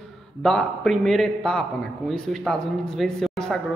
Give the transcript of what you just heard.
da primeira etapa, né? Com isso, os Estados Unidos venceu e sagrou.